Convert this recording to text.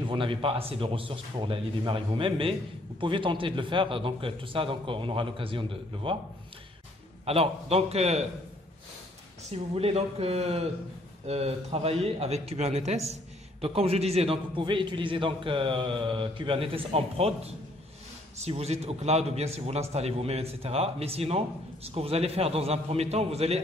Vous n'avez pas assez de ressources pour les démarrer vous-même, mais vous pouvez tenter de le faire. Donc tout ça, donc on aura l'occasion de le voir. Alors, donc, si vous voulez donc travailler avec Kubernetes, donc comme je disais, donc vous pouvez utiliser donc Kubernetes en prod si vous êtes au cloud ou bien si vous l'installez vous-même, etc. Mais sinon, ce que vous allez faire dans un premier temps, vous allez